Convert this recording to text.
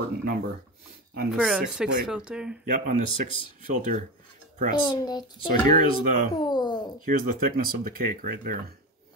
Number on the For a six filter. Yep, on the six filter press. And it's So here's the thickness of the cake right there.